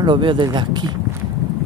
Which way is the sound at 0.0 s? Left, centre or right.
Centre.